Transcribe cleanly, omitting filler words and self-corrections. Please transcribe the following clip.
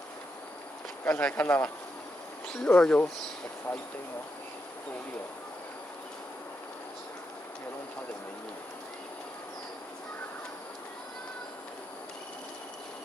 刚才看到吗？有。 Exciting 哦，够力哦，你拢差点没。